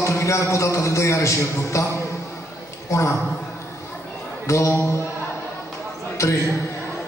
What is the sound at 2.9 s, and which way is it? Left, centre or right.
Speech, left.